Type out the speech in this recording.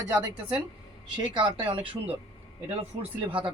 যা দেখতেছেন সেই কালারটাই অনেক সুন্দর। এটা হলো ফুল স্লিভ হাতা।